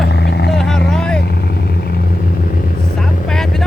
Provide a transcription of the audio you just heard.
มิเตอร์500 38พี่น้